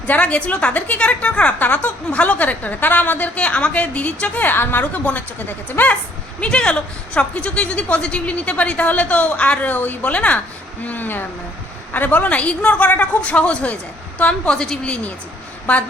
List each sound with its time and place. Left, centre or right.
0.1 s speech: left
6.4 s speech: centre